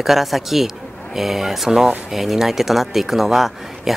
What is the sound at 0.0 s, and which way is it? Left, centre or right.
A man's voice, centre.